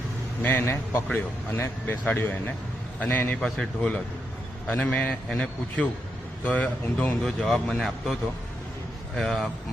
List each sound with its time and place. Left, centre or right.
0.4 s a man's voice: left; by 8.1 s centre
9.1 s speech: centre